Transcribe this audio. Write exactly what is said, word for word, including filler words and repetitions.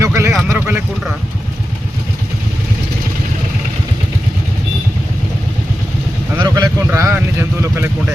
ఒకలే అందరూ ఒక లెక్క ఉంటారా? అందరూ ఒక లెక్క ఉండరా? అన్ని జంతువులు ఒక లెక్క ఉంటాయి.